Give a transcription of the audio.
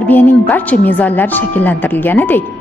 Tarbiyaning barcha mezonlari shakllantirilganidek.